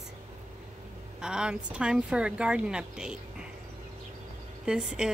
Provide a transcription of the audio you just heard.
It's time for a garden update. This